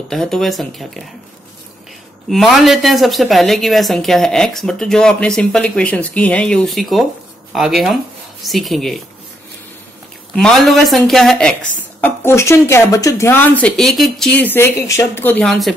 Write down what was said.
होता है, तो वह संख्या क्या है? मान लेते हैं सबसे पहले कि वह संख्या है x, but जो आपने सिंपल इक्वेशंस की हैं ये उसी को आगे हम सीखेंगे। मान लो वह संख्या है x। अब क्वेश्चन क्या है बच्चों, ध्यान से एक एक चीज, एक एक शब्द को ध्यान से।